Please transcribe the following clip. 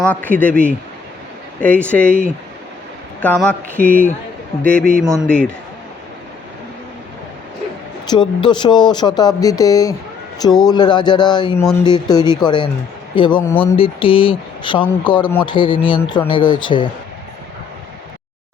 কামাক্ষী দেবী। এই সেই কামাক্ষী দেবী মন্দির। 1400 শতাব্দীতে চোল রাজারা এই মন্দির তৈরি করেন এবং মন্দিরটি শঙ্কর মঠের নিয়ন্ত্রণে রয়েছে।